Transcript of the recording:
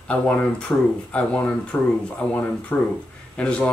I want to improve, I want to improve, I want to improve. And as long